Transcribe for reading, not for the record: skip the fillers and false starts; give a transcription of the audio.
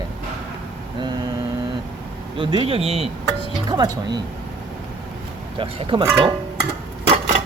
요 내경이 새카맣죠. 자, 새카맣죠?